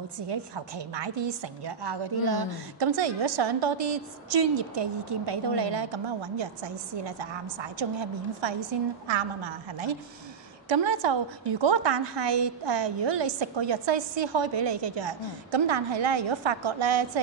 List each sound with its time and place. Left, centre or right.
0.3 s a woman's voice: right
10.7 s a woman's voice: right